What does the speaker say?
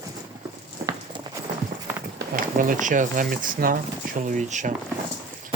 Так, величезна, міцна чоловіча.